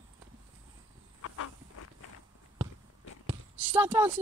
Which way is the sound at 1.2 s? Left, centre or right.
Left.